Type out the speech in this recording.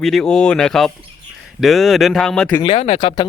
วิดีโอนะครับ เดินทางมาถึงแล้วนะครับทั้ง